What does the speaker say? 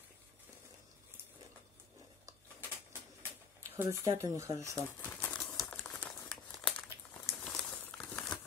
Хрустят они хорошо.